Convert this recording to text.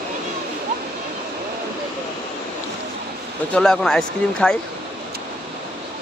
তো চলো এখন আইসক্রিম খাই।